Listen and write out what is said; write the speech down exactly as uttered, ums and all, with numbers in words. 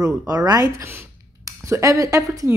Roll. All right, so every everything.